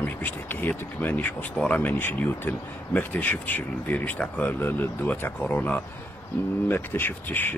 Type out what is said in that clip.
باش تحكي حياتك. مانيش أسطورة، مانيش نيوتن، ما اكتشفتش الفيروس تاع الدواء تاع كورونا، ما اكتشفتش.